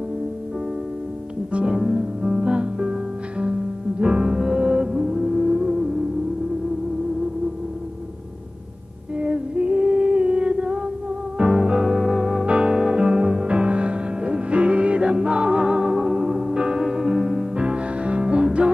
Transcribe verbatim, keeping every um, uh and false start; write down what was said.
Qui ne tiennent pas debout. Évidemment, évidemment, on